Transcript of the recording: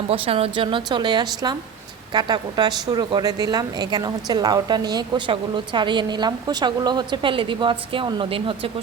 বসানোর জন্য চলে আসলাম, কাটা কোটা শুরু করে দিলাম। এখানে হচ্ছে লাউটা নিয়ে খোসাগুলো ছাড়িয়ে নিলাম। খোসাগুলো হচ্ছে ফেলে দিব আজকে, অন্যদিন হচ্ছে।